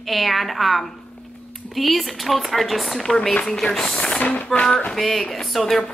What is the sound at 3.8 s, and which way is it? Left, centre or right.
Speech, left.